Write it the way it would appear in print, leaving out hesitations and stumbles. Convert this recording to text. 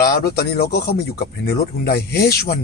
ครับแล้วตอนนี้เราก็เข้ามาอยู่กับภายในรถ Hyundai H1